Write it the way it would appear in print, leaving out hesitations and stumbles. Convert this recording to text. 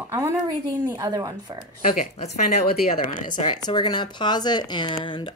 I want to redeem the other one first. Okay, let's find out what the other one is. All right, so we're going to pause it and